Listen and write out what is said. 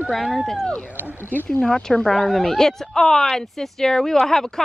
Browner than you. You do not turn browner than me. It's on, sister. We will have a